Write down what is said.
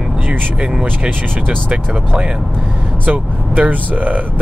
In which case you should just stick to the plan. So there's